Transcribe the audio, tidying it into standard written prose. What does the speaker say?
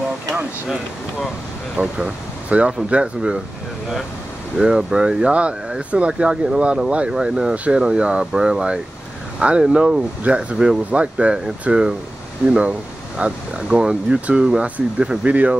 Duval County shit. Okay. So y'all from Jacksonville? Yeah, bro. Y'all, it seems like y'all getting a lot of light right now shed on y'all, bro. Like, I didn't know Jacksonville was like that until, you know, I go on YouTube and I see different videos.